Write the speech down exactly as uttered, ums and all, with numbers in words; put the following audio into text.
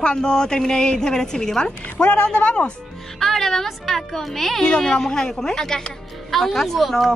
Cuando terminéis de ver este vídeo, ¿vale? Bueno, ¿ahora dónde vamos? Ahora vamos a comer. ¿Y dónde vamos a ir a comer? A casa. A, ¿A casa? No.